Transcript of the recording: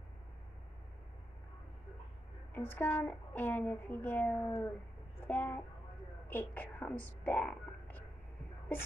And it's gone, and if you go that, it comes back. This